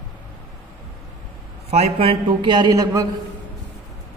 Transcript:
5.2 के आ रही है लगभग।